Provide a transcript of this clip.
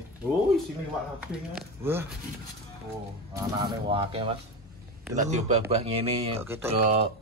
Oh, isine iwak kabeh, Mas. Wah. Oh, anane akeh, Mas. Kita diobah-obah ngene Gak ketok. Do.